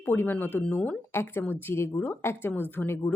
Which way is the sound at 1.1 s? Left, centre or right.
Left.